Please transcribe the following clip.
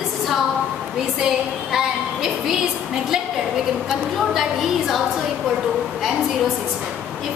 This is how we say, and if V is neglected, we can conclude that E is also equal to m0 c square. If